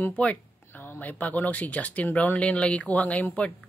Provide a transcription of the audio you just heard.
Import. No, may pa kunog si Justin Brownlee lagi kuha nga import.